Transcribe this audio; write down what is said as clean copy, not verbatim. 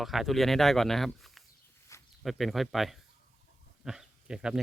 ขอขายทุเรียนให้ได้ก่อนนะครับ ค่อยเป็นค่อยไป อ่ะโอเคครับ.